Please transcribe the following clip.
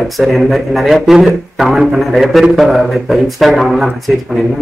Sir, எந்த நிறைய பேர் கமெண்ட் பண்ண, நிறைய பேருக்கு லைக் இன்ஸ்டாகிராம்லாம் மெசேஜ் பண்ணியிருந்தேன்.